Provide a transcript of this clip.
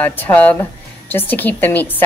tub just to keep the meat